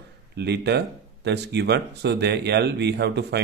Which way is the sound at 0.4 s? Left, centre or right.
Right.